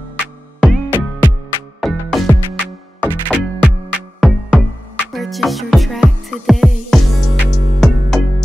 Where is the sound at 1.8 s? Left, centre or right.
Centre.